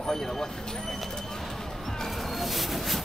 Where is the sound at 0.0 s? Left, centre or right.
Centre.